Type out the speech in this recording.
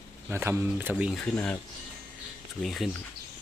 มาทำสวิงขึ้นนะครับ สวิงขึ้น